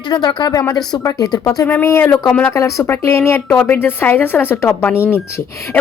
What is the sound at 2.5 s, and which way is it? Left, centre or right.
Speech, left.